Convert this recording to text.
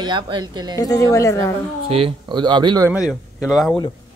El que le Este sí huele raro. Sí, abrirlo de medio, que lo das a Julio.